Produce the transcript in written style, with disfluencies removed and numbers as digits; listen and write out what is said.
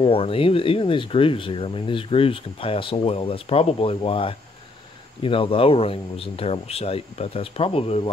Even these grooves here, I mean, these grooves can pass oil. That's probably why, you know, the O-ring was in terrible shape, but that's probably why.